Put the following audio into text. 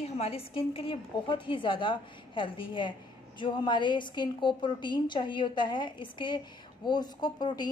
हमारी स्किन के लिए बहुत ही ज़्यादा हेल्दी है। जो हमारे स्किन को प्रोटीन चाहिए होता है, इसके वो उसको प्रोटीन।